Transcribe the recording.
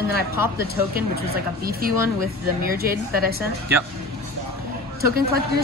And then I popped the token, which was like a beefy one with the Mirrorjade that I sent. Yep. Token Collector.